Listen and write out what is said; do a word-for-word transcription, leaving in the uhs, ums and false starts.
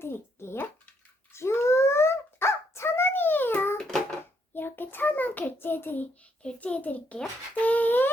드릴게요. 쭉, 어, 천 원이에요. 이렇게 천 원 결제해드리, 결제해드릴게요. 네.